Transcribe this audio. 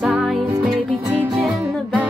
Science may be teaching the